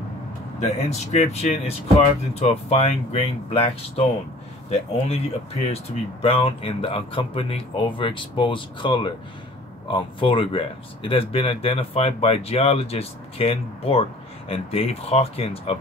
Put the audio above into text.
The inscription is carved into a fine-grained black stone that only appears to be brown in the accompanying overexposed color photographs. It has been identified by geologists Ken Bork and Dave Hawkins of